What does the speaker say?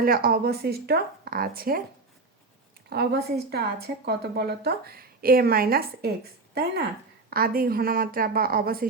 তাহলে অবশিষ্ট আছে কত বলতো? এ মাইনাস এক্স, তাই না? আদি ঘনমাত্রা বা অবশিষ্ট।